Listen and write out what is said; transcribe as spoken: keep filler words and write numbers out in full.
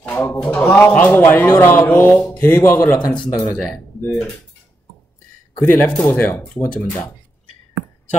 과거. 과거 완료라고 대과거를 나타내 쓴다 그러지. 네. 그 뒤에 left 보세요. 두 번째 문장. 자,